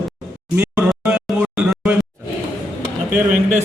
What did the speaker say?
మేము 2003 2000. నా పేరు వెంకటేశ్వర.